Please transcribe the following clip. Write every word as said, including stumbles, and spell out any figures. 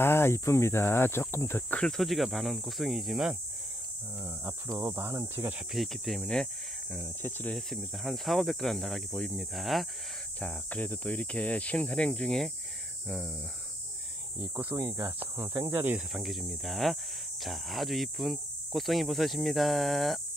아, 이쁩니다. 조금 더 클 소지가 많은 꽃송이지만 어, 앞으로 많은 비가 잡혀 있기 때문에 어, 채취를 했습니다. 한 사오백 그램 나가게 보입니다. 자, 그래도 또 이렇게 신산행 중에 어, 이 꽃송이가 생자리에서 반겨줍니다. 자, 아주 이쁜 꽃송이 버섯입니다.